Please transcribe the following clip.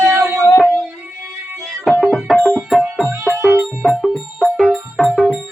ஐயோ.